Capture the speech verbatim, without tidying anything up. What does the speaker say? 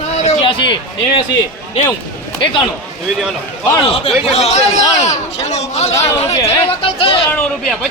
પચ્યાસી, નેવ્યાસી, નેવું, એકાણું, બાણું, ત્રાણું, ત્રાણું રૂપિયા, હે? ચોરાણું રૂપિયા.